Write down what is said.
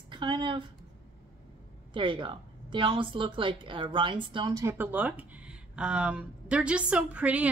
Kind of, there you go. They almost look like a rhinestone type of look. They're just so pretty.